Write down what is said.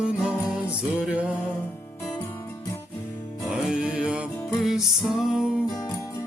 Зоря, а я писав.